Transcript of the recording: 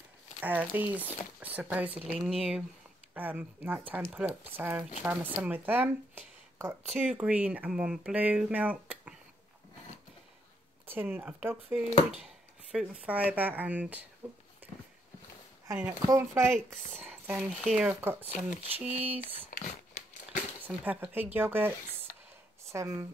These supposedly new nighttime pull-ups, so try my son with them. Got two green and one blue milk, tin of dog food, fruit and fibre and honey nut cornflakes. Then here I've got some cheese, some Peppa Pig yogurts, some